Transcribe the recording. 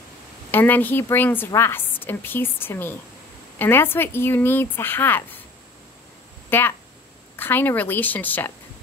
And then he brings rest and peace to me. And that's what you need to have. That kind of relationship.